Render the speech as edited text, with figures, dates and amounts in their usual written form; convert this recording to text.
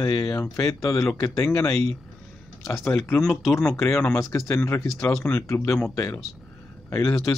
De anfeta, de lo que tengan ahí. Hasta del club nocturno, creo, nomás que estén registrados con el club de moteros. Ahí les estoy